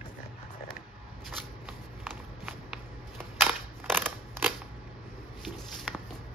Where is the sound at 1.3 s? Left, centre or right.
Centre.